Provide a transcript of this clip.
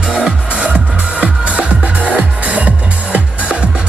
(no speech)